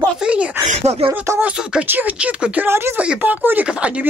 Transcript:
Бассейне, на того, сука, чистку терроризма и покойников, они.